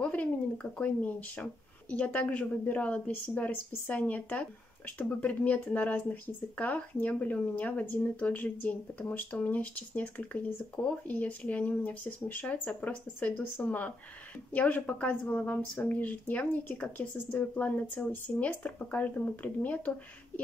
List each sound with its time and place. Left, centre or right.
0.0 s speech: left